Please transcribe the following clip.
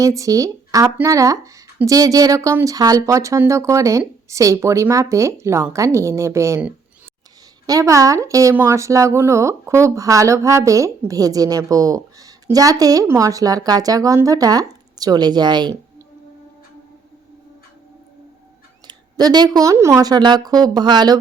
নিয়েছি। আপনারা যে যেরকম ঝাল পছন্দ করেন সেই পরিমাপে লঙ্কা নিয়ে নেবেন। এবার এই মশলাগুলো খুব ভালোভাবে ভেজে নেব, যাতে মশলার কাঁচা গন্ধটা চলে যায়। তো দেখুন, মশলা খুব ভালো।